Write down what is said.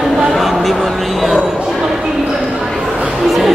हिंदी बोल रही है।